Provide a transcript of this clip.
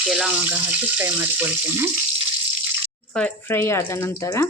ಲವಂಗ ಹಾಕಿ fry ಮಾಡಿಕೊಳ್ತೇನೆ. Fry ಆದ ನಂತರ.